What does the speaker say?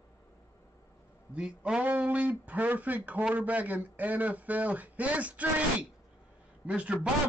The only perfect quarterback in NFL history, Mr. Bob.